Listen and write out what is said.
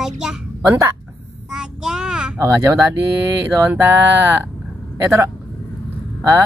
Gajah. Onta. Gajah. Oh, gajah mah tadi itu onta. Taruh.